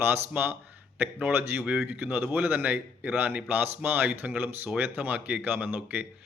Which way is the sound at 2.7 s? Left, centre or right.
Right.